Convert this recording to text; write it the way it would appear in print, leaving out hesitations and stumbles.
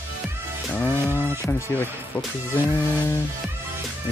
I'm trying to see if I can focus in.